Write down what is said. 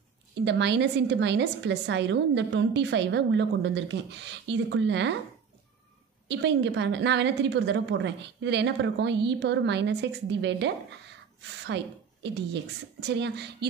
இந்த minus into minus plus ஆயிரும். இந்த 25ஐ உள்ளே கொண்டு வந்திருக்கேன் இதுக்குள்ளே. இப்போ இங்கே பாருங்கள், நான் வேணால் திருப்பி ஒரு தடவை போடுறேன். இதில் என்ன பண்ணிருக்கோம்? E power minus x divided 5 dx, சரியா?